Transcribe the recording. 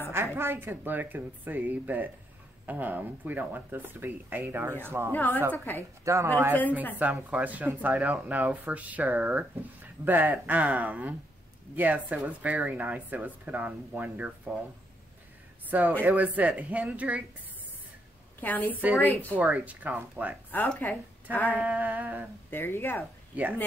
Okay. I probably could look and see, but we don't want this to be 8 hours long. No, that's okay. Don will ask me some questions I don't know for sure. But yes, it was very nice. It was put on wonderful. So it was at Hendricks County City 4-H Complex. Okay. Ta-da. Right. There you go. Yes.